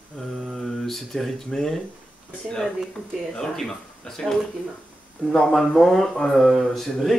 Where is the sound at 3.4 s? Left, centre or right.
Centre.